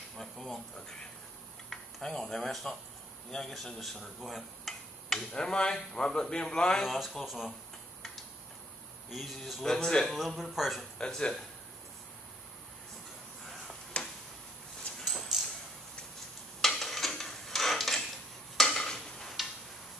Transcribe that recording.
All right, come on. Okay. Hang on, damn, that's not. Yeah, I guess it is centered. Go ahead. Am I? Am I being blind? No, that's close enough. Easy, just a little bit of pressure. That's it.